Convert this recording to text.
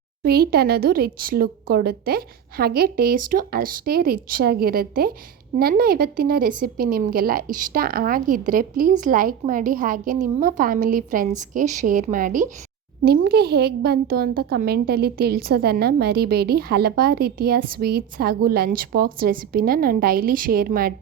Sweet ಅನ್ನೋದು rich look ಕೊಡುತ್ತೆ, ಹಾಗೆ ಟೇಸ್ಟು ಅಷ್ಟೇ ರಿಚ್ ಆಗಿರುತ್ತೆ. ನನ್ನ ಇವತ್ತಿನ ರೆಸಿಪಿ ನಿಮಗೆಲ್ಲ ಇಷ್ಟ ಆಗಿದ್ದರೆ ಪ್ಲೀಸ್ ಲೈಕ್ ಮಾಡಿ, ಹಾಗೆ ನಿಮ್ಮ ಫ್ಯಾಮಿಲಿ ಫ್ರೆಂಡ್ಸ್ಗೆ ಶೇರ್ ಮಾಡಿ. ನಿಮಗೆ ಹೇಗೆ ಬಂತು ಅಂತ ಕಮೆಂಟಲ್ಲಿ ತಿಳಿಸೋದನ್ನು ಮರಿಬೇಡಿ. ಹಲವಾರು ರೀತಿಯ ಸ್ವೀಟ್ಸ್ ಹಾಗೂ ಲಂಚ್ ಬಾಕ್ಸ್ ರೆಸಿಪಿನ ನಾನು ಡೈಲಿ ಶೇರ್ ಮಾಡ್ತೀನಿ.